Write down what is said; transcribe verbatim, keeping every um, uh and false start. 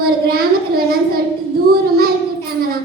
ஒரு கிராமத்தில் வேணாம்னு சொல்லிட்டு தூரமாக இறக்கி விட்டாங்களாம்.